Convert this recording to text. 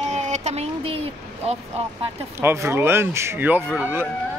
É também de a parte Overland e Overland.